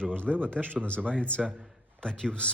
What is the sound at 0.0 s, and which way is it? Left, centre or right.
A man's voice, left.